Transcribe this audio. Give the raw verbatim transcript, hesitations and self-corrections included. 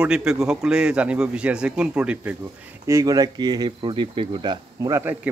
প্ৰদীপ পেগু সকলোৱে জানিব বিচাৰিছে কোন প্ৰদীপ পেগু। এইগৰাকীয়ে সেই প্ৰদীপ পেগু দা, মোৰ আটাইতকৈ।